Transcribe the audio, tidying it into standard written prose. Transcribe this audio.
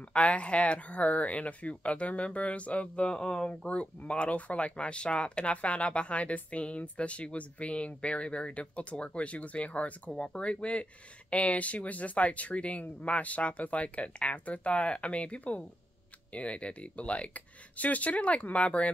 I had her and a few other members of the group model for like my shop, and I found out behind the scenes that she was being very, very difficult to work with. She was being hard to cooperate with, and she was just like treating my shop as like an afterthought. I mean, people, it ain't that deep, but like she was treating like my brand.